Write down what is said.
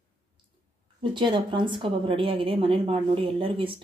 ರುಚಿಯಾದ ಫ್ರಾನ್ಸ್ ಕಬಾಬ್ ರೆಡಿಯಾಗಿದೆ. ಮನೇಲಿ ಮಾಡಿ ನೋಡಿ, ಎಲ್ಲರಿಗೂ ಇಷ್ಟ.